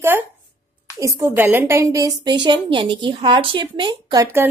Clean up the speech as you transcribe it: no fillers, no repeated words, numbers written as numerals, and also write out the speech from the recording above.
इसको Valentine day special यानी कि हार्ट शेप में कट कर।